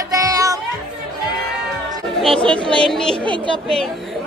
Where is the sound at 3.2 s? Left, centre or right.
Centre.